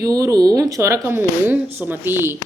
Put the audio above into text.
చొరకము Sumathi.